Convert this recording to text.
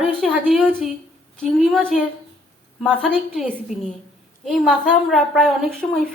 এসে হাজির হয়েছি চিংড়ি মাছের মাথার একটি রেসিপি নিয়ে। এই মাথা আমরা প্রায় অনেক সময়।